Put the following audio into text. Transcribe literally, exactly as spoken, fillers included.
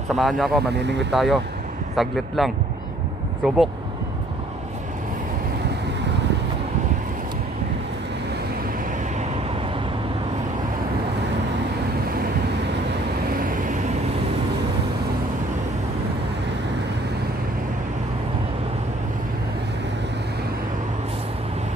Samahan niyo ako, mamimingwit tayo. Saglit lang. Subok.